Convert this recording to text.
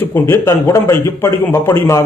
கொண்டே தன் உடம்பை இப்படியும் அப்படியுமாக.